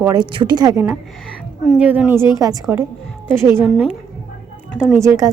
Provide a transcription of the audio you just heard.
বরের ছুটি থাকে না, যেহেতু নিজেই কাজ করে, তো সেই জন্যই তো নিজের কাজ।